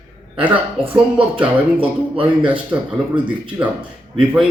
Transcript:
একটা অসম্ভব চাপ। এবং আমি ম্যাচটা ভালো করে দেখছিলাম, রেফারি।